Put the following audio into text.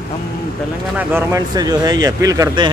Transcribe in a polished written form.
हम तेलंगाना गवर्नमेंट से जो है ये अपील करते हैं।